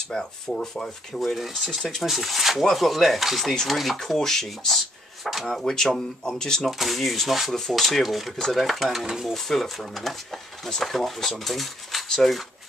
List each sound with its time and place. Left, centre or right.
0.1 s speech: centre
0.8 s speech: centre
1.3 s speech: centre
2.0 s speech: centre
6.7 s speech: centre
8.4 s speech: centre